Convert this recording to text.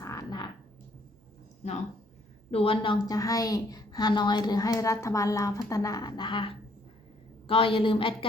ารนะคะ เนาะ ดูว่าน้องจะให้ฮานอยหรือให้รัฐบาลลาวพัฒนานะคะ ก็อย่าลืมแอด